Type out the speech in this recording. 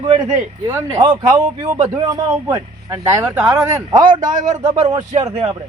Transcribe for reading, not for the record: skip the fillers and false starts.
સગવડ છે. એવું એમ ને? હવે ખાવું પીવું બધું આમાં ઉપર. અને ડ્રાઈવર તો સારો છે ને? હા, ડ્રાઈવર જબર હોશિયાર છે આપણે.